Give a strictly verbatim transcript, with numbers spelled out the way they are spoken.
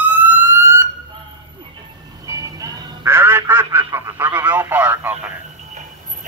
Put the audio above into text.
Merry Christmas from the Circleville Fire Company.